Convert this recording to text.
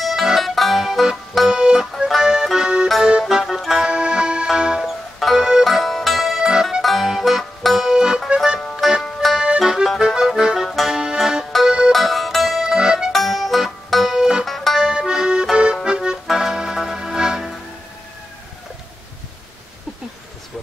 Das war